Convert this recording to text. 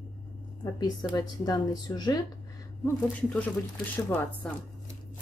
Описывать данный сюжет. Ну, в общем, тоже будет вышиваться.